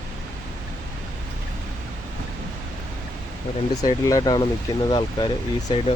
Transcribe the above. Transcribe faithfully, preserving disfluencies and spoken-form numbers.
രണ്ട് സൈഡിലായിട്ടാണ് നിൽക്കുന്നത് ആൾക്കാർ. ഈ സൈഡ്.